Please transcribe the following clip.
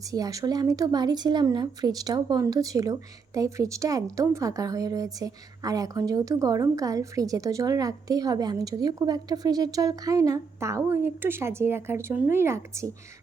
আসলে আমি তো বাড়ি ছিলাম না, ফ্রিজটাও বন্ধ ছিল, তাই ফ্রিজটা একদম ফাঁকা হয়ে রয়েছে। আর এখন যেহেতু গরমকাল, ফ্রিজে তো জল রাখতেই হবে। আমি যদিও খুব একটা ফ্রিজের জল খাই না, তাও ওই একটু সাজিয়ে রাখার জন্যই রাখছি।